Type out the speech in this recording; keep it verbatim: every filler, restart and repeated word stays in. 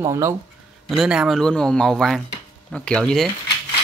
Màu nâu, nữ nam là luôn màu, màu vàng, nó kiểu như thế.